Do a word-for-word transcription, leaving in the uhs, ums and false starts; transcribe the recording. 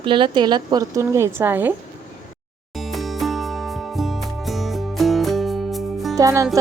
आपल्याला तेलात परतून घ्यायचं आहे. त्यानंतर.